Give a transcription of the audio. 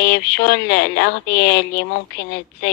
طيب شو الأغذية اللي ممكن تزيد؟